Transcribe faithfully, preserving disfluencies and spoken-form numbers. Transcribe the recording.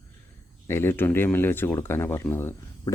Daily twenty M L വെച്ച് കൊടുക്കാനാണ് പറഞ്ഞത്.